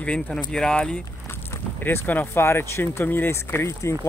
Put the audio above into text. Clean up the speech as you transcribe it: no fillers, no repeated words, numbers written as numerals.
Diventano virali, riescono a fare 100.000 iscritti in